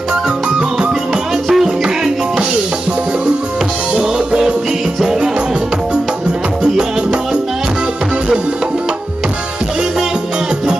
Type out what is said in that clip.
Mobil maju ngidul, mogok di jalan, radiator nabul.